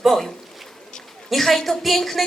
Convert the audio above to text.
Boju. Niechaj to piękne.